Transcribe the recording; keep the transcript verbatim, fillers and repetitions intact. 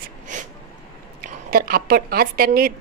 तर आपण आज त्यांनी.